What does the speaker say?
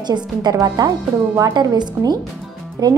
చేసుకున్న తర్వాత ఇప్పుడు వాటర్ వేసుకుని 2